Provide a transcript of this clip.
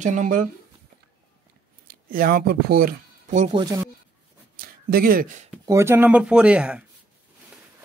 Number यहाँ पर 4 question देखिए, क्वेश्चन नंबर 4 ये है।